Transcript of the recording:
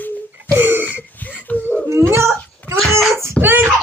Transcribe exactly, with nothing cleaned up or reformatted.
No.